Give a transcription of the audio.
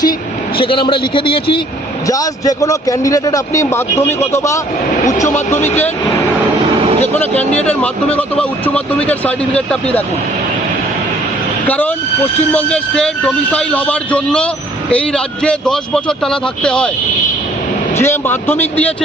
সেখানে আমরা লিখে দিয়েছি, জাস্ট যে কোনো ক্যান্ডিডেটের আপনি মাধ্যমিক অথবা উচ্চ মাধ্যমিকের, যে কোনো ক্যান্ডিডেটের মাধ্যমিক অথবা উচ্চ মাধ্যমিকের সার্টিফিকেটটা আপনি দেখুন। কারণ পশ্চিমবঙ্গের স্টেট ডোমিসাইল হবার জন্য এই রাজ্যে 10 বছর টানা থাকতে হয়। যে মাধ্যমিক দিয়েছে।